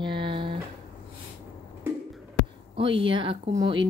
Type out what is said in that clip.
Oh iya, aku mau